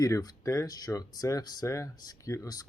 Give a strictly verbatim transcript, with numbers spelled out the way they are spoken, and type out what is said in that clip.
Вірив в те, що це все